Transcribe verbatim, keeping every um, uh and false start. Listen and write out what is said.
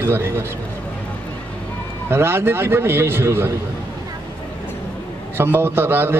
गरेँ, राजनीति पनि यहीँ सुरु गरेँ। सम्भवतः राजनीति।